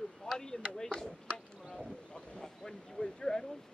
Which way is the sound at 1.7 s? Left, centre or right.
Centre.